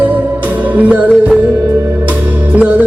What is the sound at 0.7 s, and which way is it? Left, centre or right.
Music, centre.